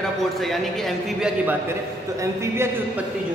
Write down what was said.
tetrapods है यानी कि एम्फीबिया की बात करें तो एम्फीबिया की उत्पत्ति जो